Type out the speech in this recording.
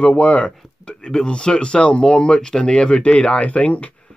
Were. It'll sell more merch than they ever did, I think.